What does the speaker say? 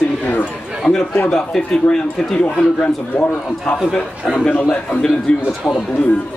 In here. I'm going to pour about 50 to 100 grams of water on top of it, and I'm going to do what's called a bloom.